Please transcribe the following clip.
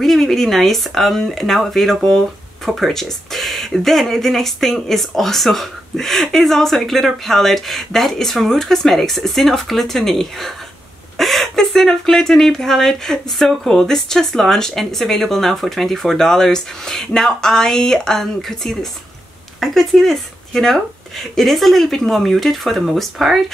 Really, really nice. Now available for purchase. Then the next thing is also a glitter palette that is from Root Cosmetics, Sin of Gluttony. The Sin of Gluttony palette, so cool. This just launched and is available now for $24. Now I could see this. I could see this, you know? It is a little bit more muted for the most part.